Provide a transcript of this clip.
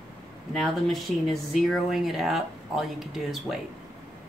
Now the machine is zeroing it out. All you can do is wait.